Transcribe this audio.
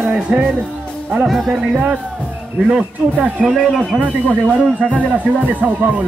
Agradecer a la fraternidad, los chutas choleros fanáticos de Warunsa acá de la ciudad de Sao Paulo.